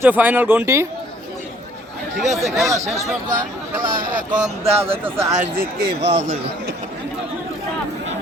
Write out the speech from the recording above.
Final গন্টি। ঠিক আছে, খেলা শেষ পর্যায়ে, খেলা এখন দেখা যাইতেছে আর জিতকে পাওয়া যাবে।